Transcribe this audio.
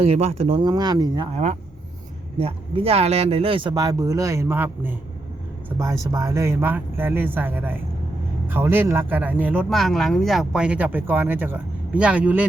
เห็นปะถนนงามๆนี่นะเห็นปะ เนี่ยวิญญาแลนได้เลยสบายบือเลยเห็นปะครับนี่ สบายสบายเลยเห็นปะแลนเล่นซ้ายก็ได้ เขาเล่นลักก็ได้เนี่ยรถมาข้างหลังวิญญาปล่อยเขาจะไปก่อนเขาจะก็วิญญาก็อยู่เลน